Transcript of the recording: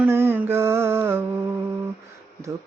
गाओ। दुख।